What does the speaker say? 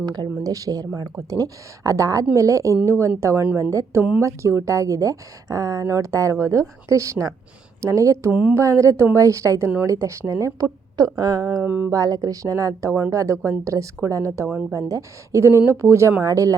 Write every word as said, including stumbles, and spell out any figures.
ನಿಮ್ಗಳ ಮುಂದೆ ಶೇರ್ ಮಾಡ್ಕೋತೀನಿ. ಅದಾದಮೇಲೆ ಇನ್ನೂ ಒಂದು ತೊಗೊಂಡು ಬಂದೆ, ತುಂಬ ಕ್ಯೂಟಾಗಿದೆ, ನೋಡ್ತಾ ಇರ್ಬೋದು ಕೃಷ್ಣ. ನನಗೆ ತುಂಬ ಅಂದರೆ ತುಂಬ ಇಷ್ಟ ಆಯಿತು ನೋಡಿದ ತಕ್ಷಣವೇ. ಪುಟ್ಟ ಬಾಲಕೃಷ್ಣನ ಅದು ತೊಗೊಂಡು ಅದಕ್ಕೊಂದು ಡ್ರೆಸ್ ಕೂಡ ತೊಗೊಂಡು ಬಂದೆ. ಇದು ಇನ್ನೂ ಪೂಜೆ ಮಾಡಿಲ್ಲ.